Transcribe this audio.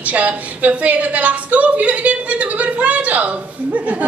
For fear that they'll ask, oh, have you written anything that we would have heard of?